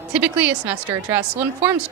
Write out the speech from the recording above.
Typically, a semester address will inform